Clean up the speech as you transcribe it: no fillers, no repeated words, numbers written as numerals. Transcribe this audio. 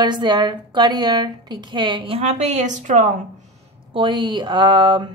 Their career, ठीक है। यहाँ पे ये स्ट्रॉन्ग कोई।